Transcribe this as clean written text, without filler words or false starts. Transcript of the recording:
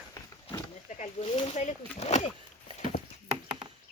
মাছটা কাল বনি পাইলে খুশি হয়েছে।